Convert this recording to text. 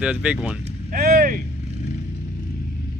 The big one. Hey!